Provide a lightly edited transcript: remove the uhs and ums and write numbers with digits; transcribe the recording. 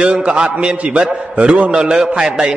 យើងក៏អត់មានជីវិតរស់នៅលើផែនដី។